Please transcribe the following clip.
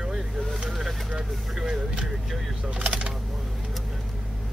308. He goes, I'd rather have you drive the 308. I think you're gonna kill yourself in that Mach 1. I was like, okay.